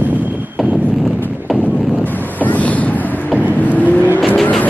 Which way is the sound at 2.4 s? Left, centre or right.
Left.